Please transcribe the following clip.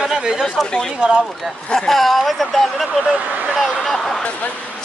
ना भेजो, उसका फोन ही खराब हो गया। हाँ, सब डाल देना, फोटो ग्रुप में डाल देना।